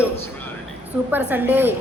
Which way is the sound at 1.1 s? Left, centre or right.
Centre.